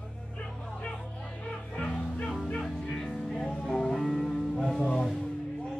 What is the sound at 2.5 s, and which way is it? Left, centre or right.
Music, centre.